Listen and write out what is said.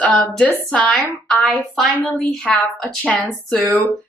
This time I finally have a chance to